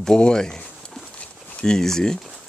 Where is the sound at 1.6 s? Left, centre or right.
Centre.